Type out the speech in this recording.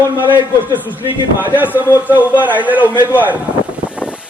मला एक गोष्ट सुचली की माझ्या समोरचा उभा राहिलेला उमेदवार.